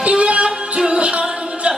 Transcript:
약주 한 잔.